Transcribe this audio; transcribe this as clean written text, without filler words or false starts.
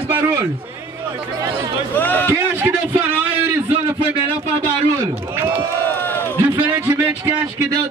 Barulho. Quem acha que deu Faraó e Arizona foi melhor, faz barulho. Diferentemente, quem acha que deu